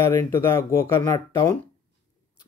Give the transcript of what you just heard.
Are into the Gokarna town.